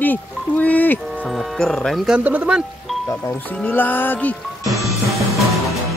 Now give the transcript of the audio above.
Wih, sangat keren kan teman-teman? Kita taruh sini lagi.